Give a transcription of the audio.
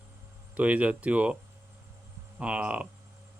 তো এই জাতীয়।